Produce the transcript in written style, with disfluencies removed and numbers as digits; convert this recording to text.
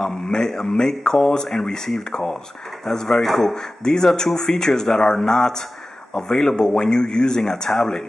Make calls and received calls. That's very cool. These are two features that are not available when you're using a tablet.